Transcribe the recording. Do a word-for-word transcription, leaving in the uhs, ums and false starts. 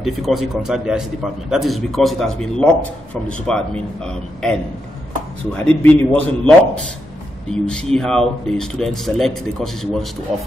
Difficulty contact the I C department. That is because it has been locked from the super admin um, end. So had it been it wasn't locked, you see how the student select the courses he wants to offer.